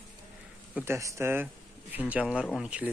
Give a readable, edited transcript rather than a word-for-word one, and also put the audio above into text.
Bu dəstə fincanlar 12-lidir.